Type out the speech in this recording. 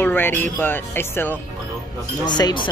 Already, but I still saved some.